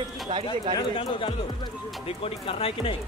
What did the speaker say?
गाड़ी दे, गाड़ी दे। जान दो, जान दो। रिकॉर्डिंग कर रहा है कि नहीं?